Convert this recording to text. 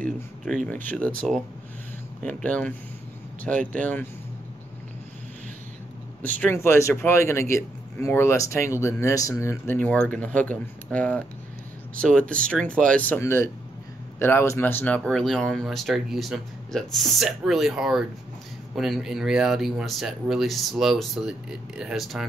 2, 3, make sure that's all clamped down, tied down. The string flies are probably going to get more or less tangled in this than you are going to hook them. So with the string flies, something that I was messing up early on when I started using them is that set really hard, when in reality you want to set really slow so that it has time.